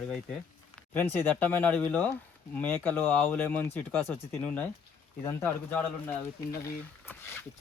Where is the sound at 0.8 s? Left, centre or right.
Centre.